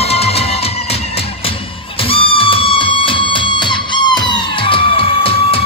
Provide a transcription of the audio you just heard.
(no speech)